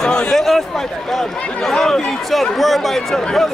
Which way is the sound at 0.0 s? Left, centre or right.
Centre.